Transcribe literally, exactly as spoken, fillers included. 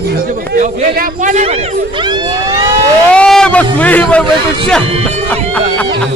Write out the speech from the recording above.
โอ้ยมาสวยมาไปเสีย